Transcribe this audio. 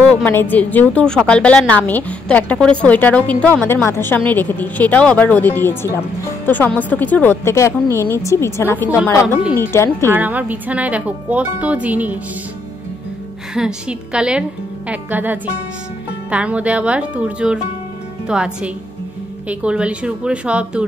মানে যেহেতু সকালবেলা নামে, তো একটা করে সোয়েটারও কিন্তু আমাদের মাথার সামনে রেখে দিই, সেটাও আবার রোদে দিয়েছিলাম। তো সমস্ত কিছু রোদ থেকে এখন নিয়ে নিচ্ছি। বিছানা কিন্তু আমার একদম neat and clean. আর আমার বিছানায় দেখো কত জিনিস, শীতকালের এক গাদা জিনিস, তার মধ্যে আবার তুর্যর তো আছেই, এই কোলবালিশের উপরে সব।